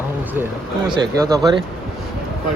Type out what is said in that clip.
શું છે કયો તો ખરી.